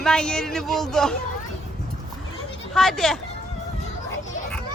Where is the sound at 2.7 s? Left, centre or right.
Centre.